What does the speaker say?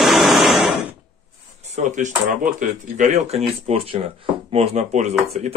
Все отлично работает, и горелка не испорчена, можно пользоваться. И